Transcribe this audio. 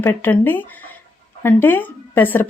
పెట్టండి. అంటే పెసర.